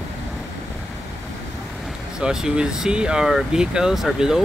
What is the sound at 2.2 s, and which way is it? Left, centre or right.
Speech, centre.